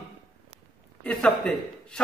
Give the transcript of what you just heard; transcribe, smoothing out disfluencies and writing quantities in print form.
इस हफ्ते।